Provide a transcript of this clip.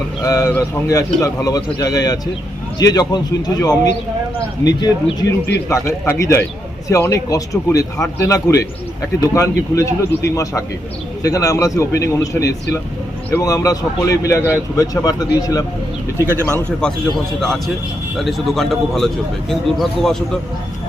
সঙ্গে আছে, তার ভালোবাসার জায়গায় আছে। যে যখন শুনছে যে অমিত নিজের রুজি রুটির তাগিদায় সে অনেক কষ্ট করে ধার দেনা করে একটি দোকানকে খুলেছিল 2-3 মাস আগে, সেখানে আমরা সেই ওপেনিং অনুষ্ঠানে এসেছিলাম এবং আমরা সকলেই মিলে একটা শুভেচ্ছা বার্তা দিয়েছিলাম যে ঠিক আছে, মানুষের পাশে যখন সেটা আছে তাহলে সে দোকানটা খুব ভালো চলবে। কিন্তু দুর্ভাগ্যবশত